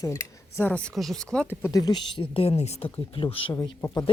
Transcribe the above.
Зараз скажу склад і подивлюсь, де низ такий плюшевий. Попаде.